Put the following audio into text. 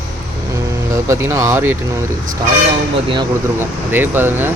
அது பார்த்தீங்கன்னா 6 8ன்னு வந்துருக்கு. ஸ்ட்ராங்காகவும் பார்த்தீங்கன்னா கொடுத்துருக்கோம். அதே பாருங்கள்.